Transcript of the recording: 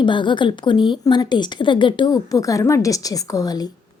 బాగా కలుపుకొని మన టేస్ట్కి తగ్గట్టు ఉప్పు కారం అడ్జస్ట్ చేసుకోవాలి.